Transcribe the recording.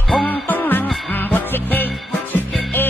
广东人无一个。